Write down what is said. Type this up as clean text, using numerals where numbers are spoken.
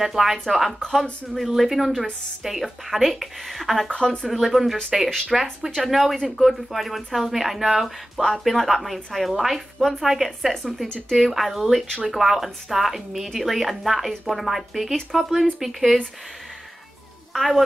Deadline, so I'm constantly living under a state of panic and I constantly live under a state of stress, which I know isn't good before anyone tells me, I know, but I've been like that my entire life. Once I get set something to do, I literally go out and start immediately, and that is one of my biggest problems because I want